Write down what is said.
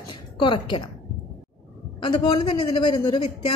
കുറയ്ക്കണം. അതുപോലെ തന്നെ ഇതിൽ വരുന്നൊരു വ്യത്യാസം.